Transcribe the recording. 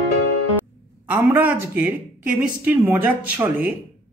আমরা আজকের কেমিস্ট্রির মজার ছলে।